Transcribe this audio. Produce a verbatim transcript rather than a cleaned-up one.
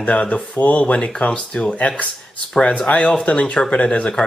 The, the Fool, when it comes to X spreads, I often interpret it as a card.